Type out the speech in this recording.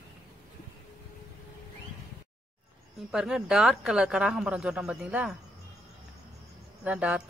பாருங்க, dark colour கனகாம்பரம் சொல்கிறோம் பார்த்தீங்களா, இதான் டார்க்.